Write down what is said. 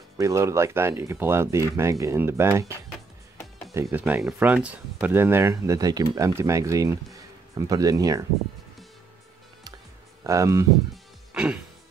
Reload it like that. You can pull out the mag in the back, take this mag in the front, put it in there, then take your empty magazine and put it in here.